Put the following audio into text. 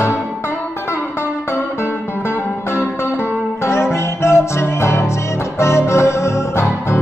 There ain't no change in the weather.